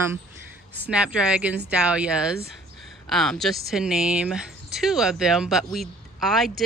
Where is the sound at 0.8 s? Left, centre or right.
Centre.